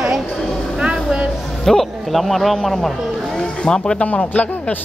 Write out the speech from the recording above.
Oh, kilang mwahu, mwahu, mwahu. Mwahu pwekada mwahu, kilang.